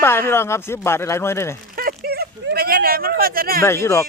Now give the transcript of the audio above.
บาทพี่น้องครับ10 บาทได้หลายหน่วยได้เนี่ย เป็นยังไงมันก็จะได้ ได้ยี่ดอก